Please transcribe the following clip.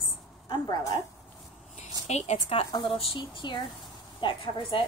Umbrella. Okay, it's got a little sheath here that covers it.